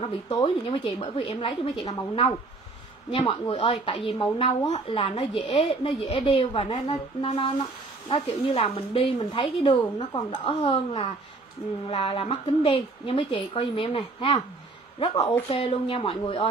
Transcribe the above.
Nó bị tối nha mấy chị, bởi vì em lấy cho mấy chị là màu nâu nha mọi người ơi. Tại vì màu nâu á là nó dễ đeo và nó kiểu như là mình đi mình thấy cái đường nó còn đỡ hơn là mắt kính đen nha mấy chị. Coi giùm em nè, thấy không? Rất là ok luôn nha mọi người ơi.